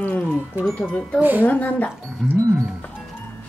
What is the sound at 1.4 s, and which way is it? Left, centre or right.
Speech, left.